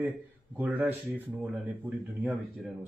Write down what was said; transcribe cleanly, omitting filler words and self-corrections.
گولڑہ شریف نوں اوہناں نے پوری دنیا وچ جیہڑا نا۔